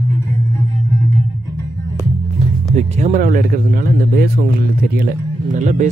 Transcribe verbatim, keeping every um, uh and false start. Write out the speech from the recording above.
இது கேமராவில் எடுக்கிறதுனால அந்த பேஸ் உங்களுக்கு தெரியலை, நல்ல பேஸ்.